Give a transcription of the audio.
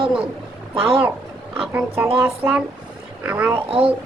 নেই। যাই হোক, এখন চলে আসলাম আমার এই।